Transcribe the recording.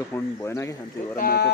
Phone भएन कि, अनि त्यही भएर।